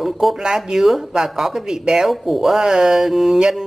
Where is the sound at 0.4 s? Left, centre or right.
Centre.